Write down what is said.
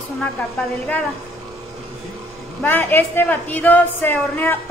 Una capa delgada. Va, este batido se hornea.